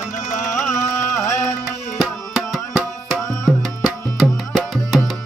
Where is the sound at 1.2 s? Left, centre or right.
Left.